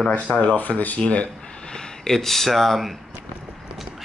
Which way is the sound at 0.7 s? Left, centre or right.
Centre.